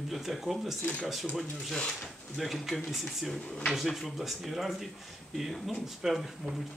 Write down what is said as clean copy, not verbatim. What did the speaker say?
Бібліотеку області, яка сьогодні вже декілька місяців лежить в обласній раді і, ну, з певних, мабуть,